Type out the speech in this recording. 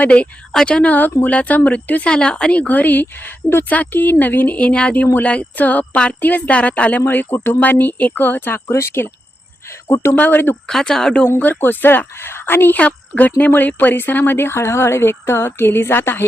मध्ये अचानक मुलाचा मृत्यू झाला आणि घरी दुचाकी नवीन येण्याआधी मुलाचं पार्थिवच दारात आल्यामुळे कुटुंबांनी एकच आक्रोश केला. कुटुंबावर दुःखाचा डोंगर कोसळला आणि ह्या घटनेमुळे परिसरामध्ये हळहळ व्यक्त केली जात आहे.